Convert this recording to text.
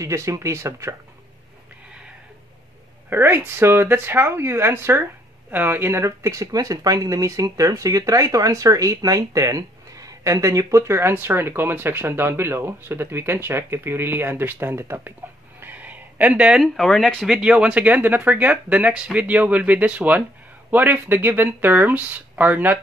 You just simply subtract. Alright, so that's how you answer in arithmetic sequence and finding the missing term. So you try to answer 8, 9, 10, and then you put your answer in the comment section down below so that we can check if you really understand the topic. And then our next video, once again, do not forget, the next video will be this one. What if the given terms are not